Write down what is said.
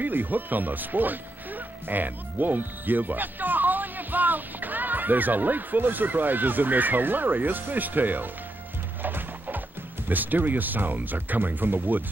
Really hooked on the sport and won't give up. Just throw a hole in your boat. There's a lake full of surprises in this hilarious fishtail. Mysterious sounds are coming from the woods.